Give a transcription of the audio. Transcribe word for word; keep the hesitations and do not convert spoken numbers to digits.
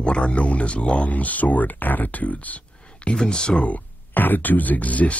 What are known as long sword attitudes. Even so, attitudes exist.